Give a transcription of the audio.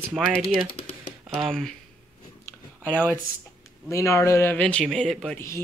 It's my idea. I know it's Leonardo da Vinci made it, but he